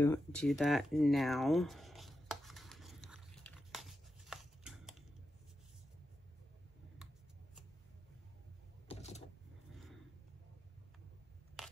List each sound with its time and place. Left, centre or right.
0.0 s a sound: centre
8.8 s vehicle: left
11.6 s crushing: centre